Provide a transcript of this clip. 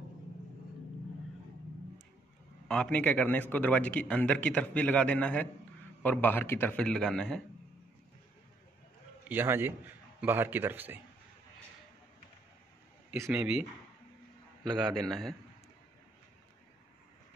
आपने क्या करना है, इसको दरवाजे की अंदर की तरफ भी लगा देना है और बाहर की तरफ भी लगाना है। यहाँ जी बाहर की तरफ से इसमें भी लगा देना है।